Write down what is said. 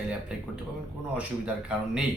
Apply করতে পারবেন, কোনো অসুবিধার কারণ নেই।